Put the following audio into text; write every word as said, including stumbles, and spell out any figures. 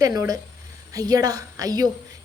എന്നോട്. അയ്യടാ, അയ്യോ.